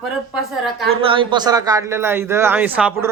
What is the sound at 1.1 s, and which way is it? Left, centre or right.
A man's voice, centre.